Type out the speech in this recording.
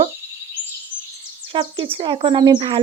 সব কিছু এখন আমি ভালো।